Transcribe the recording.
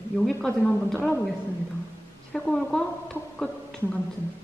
여기까지만 한번 잘라보겠습니다. 쇄골과 턱끝 중간쯤.